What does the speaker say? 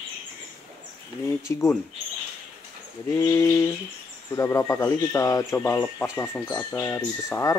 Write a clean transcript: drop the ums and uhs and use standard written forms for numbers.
Ini cigun. Jadi sudah berapa kali kita coba lepas langsung ke apiari besar.